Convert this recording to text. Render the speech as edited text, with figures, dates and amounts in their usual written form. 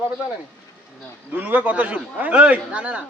জানেনি? দুনুকে কথা শুন। এই। না না না।